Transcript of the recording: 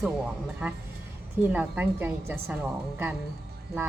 สวงนะคะ ที่เราตั้งใจจะฉลองกัน